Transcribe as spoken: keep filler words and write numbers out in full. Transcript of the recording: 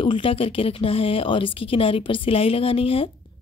उल्टा करके रखना है और इसकी किनारे पर सिलाई लगानी है।